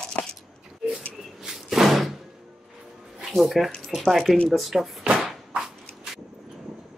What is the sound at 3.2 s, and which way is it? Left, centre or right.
Speech, centre.